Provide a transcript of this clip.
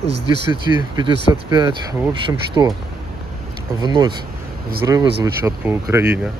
С 10:55. В общем, что? Вновь взрывы звучат по Украине.